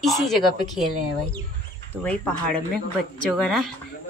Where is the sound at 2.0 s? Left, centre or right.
Centre.